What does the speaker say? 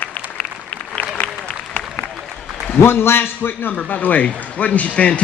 One last quick number, by the way. Wasn't she fantastic?